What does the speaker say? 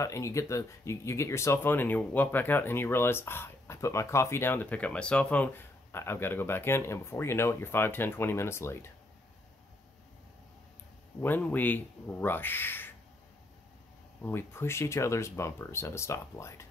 And you get your cell phone and you walk back out and you realize, oh, I put my coffee down to pick up my cell phone. I've got to go back in, and before you know it, you're 5, 10, 20 minutes late. When we rush, when we push each other's bumpers at a stoplight,